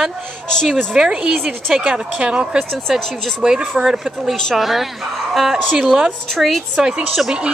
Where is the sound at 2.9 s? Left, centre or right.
Centre.